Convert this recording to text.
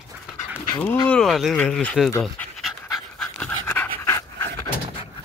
Puro vale ver ustedes dos.